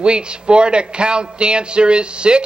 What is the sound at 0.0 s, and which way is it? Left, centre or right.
A man's voice, right.